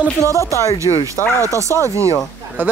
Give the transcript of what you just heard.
No final da tarde hoje, tá suavinho, ó. Tá vendo?